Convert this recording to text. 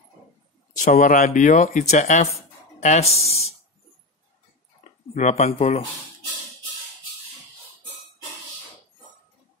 Shower radio ICF S80.